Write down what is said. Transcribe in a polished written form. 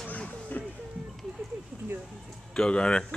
Go, Garner.